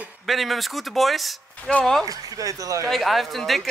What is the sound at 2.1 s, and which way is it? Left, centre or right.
Speech, right.